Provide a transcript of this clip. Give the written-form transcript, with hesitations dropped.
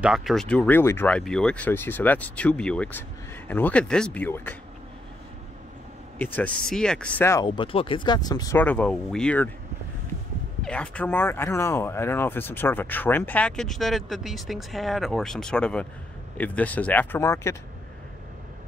Doctors do really drive Buicks. So you see, so that's two Buicks. And look at this Buick. It's a CXL, but look, it's got some sort of a weird aftermarket. I don't know if it's some sort of a trim package that these things had, or some sort of a, if this is aftermarket.